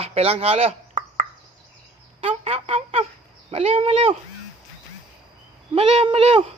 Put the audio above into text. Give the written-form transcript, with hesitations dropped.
ไปล้างเท้าเร็ว เอาเอาเอาเอามาเร็วมาเร็ว มาเร็วมาเร็ว